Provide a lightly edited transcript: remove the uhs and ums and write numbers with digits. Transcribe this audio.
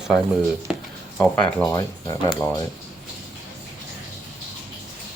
ซ้ายมือเอา800นะ800